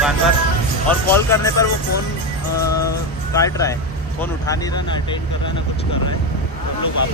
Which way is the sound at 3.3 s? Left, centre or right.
Centre.